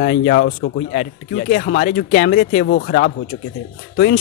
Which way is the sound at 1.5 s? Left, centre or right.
Left.